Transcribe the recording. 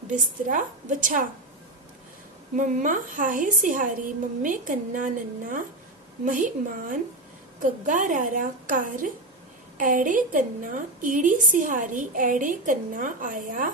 बिस्तरा बछा। मम्मा हाहे सिहारी मम्मे कन्ना नन्ना महिमान। कग्गा रारा घर। ऐड़े कन्ना ईड़ी सिहारी ऐड़े कन्ना आया।